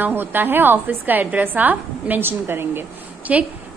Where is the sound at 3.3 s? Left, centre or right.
Centre.